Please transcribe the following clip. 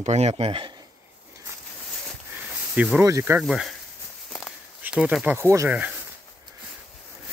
Непонятное. И вроде как бы что-то похожее.